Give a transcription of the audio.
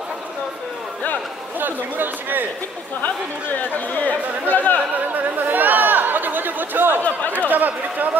야, 호크 너무 심해. 킥부터 하고 노려야지. 올라가. 된다, 된다, 된다. 버텨, 버텨, 버텨. 빠져, 빠져. 그립 잡아, 그립 잡아.